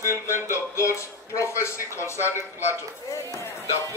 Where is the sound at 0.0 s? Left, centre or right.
Left.